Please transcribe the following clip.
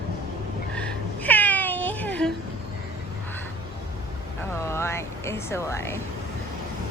Hi. โอ้ยสวย.